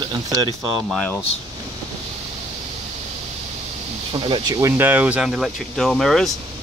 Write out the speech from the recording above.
And 34 miles. Front electric windows and electric door mirrors.